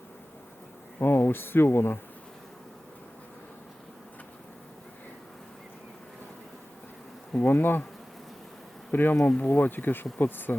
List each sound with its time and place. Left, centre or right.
0.9 s speech: left
7.3 s bee: left
8.9 s bee: left